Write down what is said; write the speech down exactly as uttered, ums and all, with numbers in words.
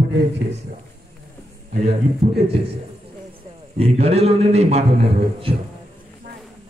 ఇప్పుడే చేశా అయ్యా, ఇప్పుడే చేశా. ఈ గడిలోనే నీ మాట నెరవేర్చా.